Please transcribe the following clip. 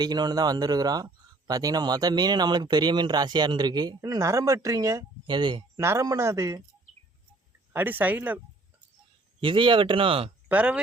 பிடிக்கணும்னு தான் வந்திருக்கிறோம். பார்த்தீங்கன்னா மொத்தம் மீன் நம்மளுக்கு பெரிய மீன் ராசியாக இருந்திருக்கு. என்ன நரம்பு வெட்டுறீங்க? எது? நரம்புனா அது அடி சைடில். இதையா வெட்டணும்? பிறவு.